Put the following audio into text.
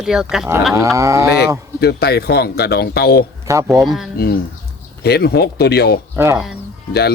เดียวกัน เลขอยู่ใต้ท้องกระดองเต่า ครับผม เห็นหกตัวเดียว เออ แม่น อย่า